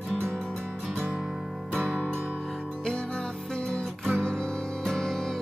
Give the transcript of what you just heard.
And I feel pretty.